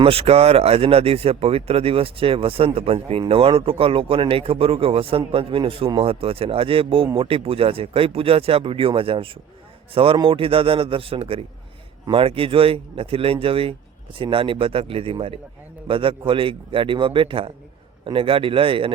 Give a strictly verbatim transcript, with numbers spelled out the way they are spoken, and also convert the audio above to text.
નમસ્કાર. આજના દિવસે પવિત્ર દિવસ છે વસંત પંચમી. નવ્વાણું ટકા લોકોને નહીં ખબર હોય કે વસંત પંચમીનું શું મહત્વ છે અને આજે બહુ મોટી પૂજા છે. કઈ પૂજા છે, આપ વિડીયોમાં જાણશું. સવારમાં ઉઠી દાદાના દર્શન કરી, માણકી જોઈ, નથી લઈને જવી. પછી નાની બતક લીધી મારી, બતક ખોલી ગાડીમાં બેઠા અને ગાડી લઈ અને.